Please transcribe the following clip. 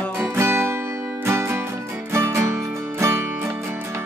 (no speech)